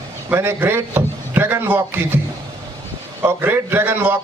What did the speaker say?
मैंने great dragon walk की थी और great dragon walk.